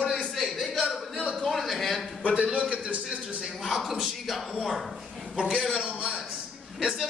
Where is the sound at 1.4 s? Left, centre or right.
Centre.